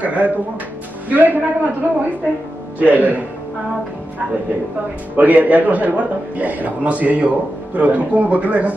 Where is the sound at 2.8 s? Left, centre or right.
Right.